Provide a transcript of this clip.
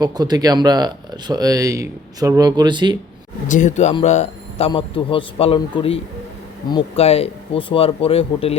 পক্ষ থেকে আমরা এই সরবরাহ করেছি। যেহেতু আমরা তামাত্তু হজ পালন করি, মক্কায় পৌঁছার পরে হোটেলে।